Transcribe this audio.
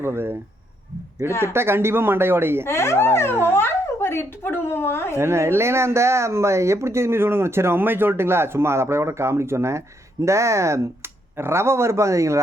சொல்கிறது எடுத்துட்டா கண்டிப்பாக மண்டையோடைய. பாரு, இட்டு போடுவோமா? என்ன இல்லைன்னா அந்த எப்படி திரும்பி சொல்லுங்க. சரி, உண்மை சொல்லட்டுங்களா? சும்மா அதை அப்படியே கூட காமெடிக்கு சொன்னேன். இந்த ரவை வறுப்பாங்க தெரியுங்களா?